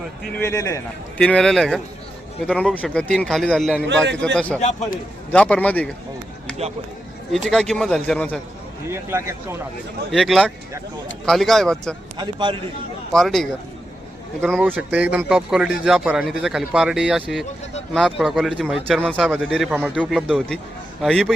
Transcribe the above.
तीन वेलेले आहे ना. तीन वेळेला आहे का? मित्रांनो, बघू शकता, तीन खाली झालेले आणि बाकीचा तसा. जाफर आहे. जाफरमध्ये का? हो, ही जाफर आहे. याची काय किंमत झाली चेअरमन साहेब? ही 1,51,000. 1 लाख. खाली काय आहे बच्चा? खाली पारडी. पारडी का? मित्रांनो, बघू शकता, एकदम टॉप क्वालिटीची जाफर आणि त्याच्या खाली पारडी अशी नाथखोळा क्वालिटीची म्हैस चेअरमन साहेबाच्या डेअरी फार्मवरती उपलब्ध होती. ही.